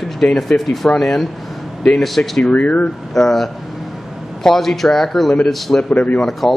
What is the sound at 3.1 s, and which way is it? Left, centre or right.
Speech, centre.